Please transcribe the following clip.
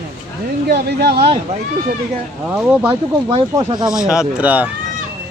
ও ভাই তো ভাই পয়সা কামাই। সাতরা।